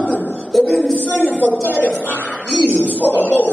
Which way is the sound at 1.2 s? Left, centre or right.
Left.